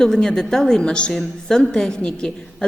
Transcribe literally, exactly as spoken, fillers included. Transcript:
Виготовлення деталей машин, сантехніки.